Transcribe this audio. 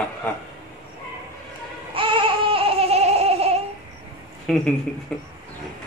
ها.